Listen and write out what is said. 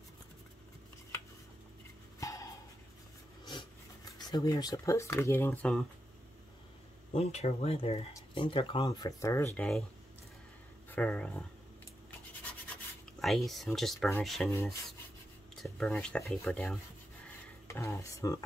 So we are supposed to be getting some winter weather. I think they're calling for Thursday for ice. I'm just burnishing this to burnish that paper down. Some